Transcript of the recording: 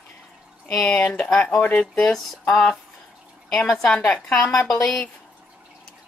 And I ordered this off Amazon.com, I believe.